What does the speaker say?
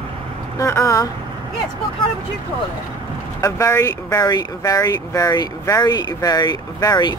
Uh-uh. Yes, what colour would you call it? A very, very, very, very, very, very, very